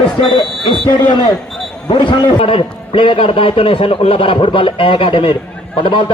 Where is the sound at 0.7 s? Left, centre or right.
Left.